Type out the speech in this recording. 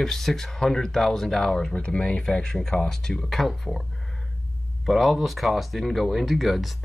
We have $600,000 worth of manufacturing costs to account for. But all those costs didn't go into goods.